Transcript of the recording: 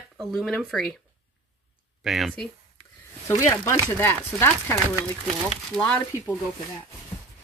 Aluminum free. Bam. See? So we had a bunch of that. So that's kind of really cool. A lot of people go for that.